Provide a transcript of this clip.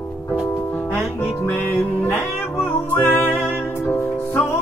And it may never end. So.